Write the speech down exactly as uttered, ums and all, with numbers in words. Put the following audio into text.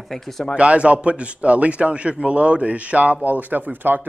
Thank you so much. Guys, I'll put just, uh, links down in the description below to his shop, all the stuff we've talked